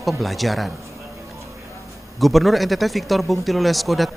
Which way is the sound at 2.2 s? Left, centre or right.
Centre.